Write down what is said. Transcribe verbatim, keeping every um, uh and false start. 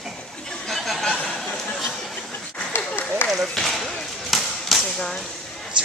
Hey, I love. Cigar.